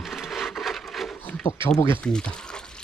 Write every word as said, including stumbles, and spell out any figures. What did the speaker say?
흠뻑 져보겠습니다.